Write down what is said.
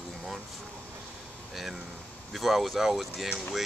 2 months. And before I was gaining weight.